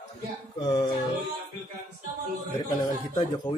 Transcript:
Dari pandangan kita, Jokowi.